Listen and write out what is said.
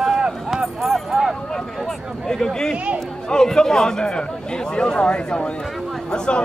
Hey, go, Gee. Oh, come on there. It feels all right going in. I saw.